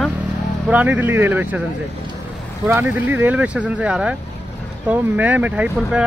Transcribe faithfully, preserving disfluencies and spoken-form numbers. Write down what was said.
पुरानी Delhi railway station से, पुरानी दिल्ली रेलवे स्टेशन से आ रहा है। तो मैं मिठाई पुल पे।